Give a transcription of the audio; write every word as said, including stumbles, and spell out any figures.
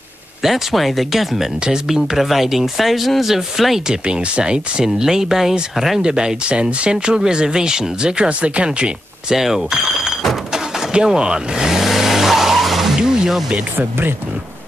That's why the government has been providing thousands of fly-tipping sites in laybys, roundabouts and central reservations across the country. So, go on. Do your bit for Britain.